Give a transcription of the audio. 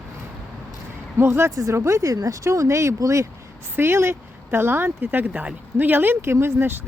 Могла це зробити, на що у неї були сили, талант і так далі. Ну, ялинки ми знайшли.